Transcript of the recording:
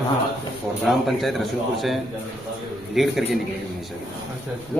और ग्राम पंचायत रसूलपुर से लीड करके निकलेगी मनीषा। अच्छा।